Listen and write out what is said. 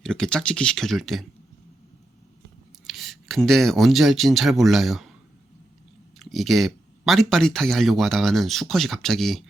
이렇게 짝짓기 시켜줄 땐. 근데 언제 할진 잘 몰라요. 이게 빠릿빠릿하게 하려고 하다가는 수컷이 갑자기